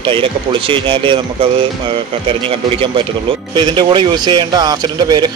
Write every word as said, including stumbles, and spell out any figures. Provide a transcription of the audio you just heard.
ടൈലൊക്കെ പൊളിച്ച് കഴിഞ്ഞാൽ നമുക്കത് തിരഞ്ഞ് കണ്ടുപിടിക്കാൻ പറ്റത്തുള്ളൂ. അപ്പോൾ ഇതിന്റെ കൂടെ യൂസ് ചെയ്യേണ്ട ആസിഡിന്റെ പേര്.